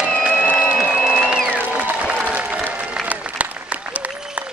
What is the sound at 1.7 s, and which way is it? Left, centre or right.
Applause, right.